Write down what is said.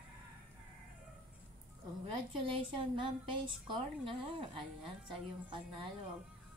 Congratulations, Ma'am Pace Corner. Ayan, sa iyong panalo.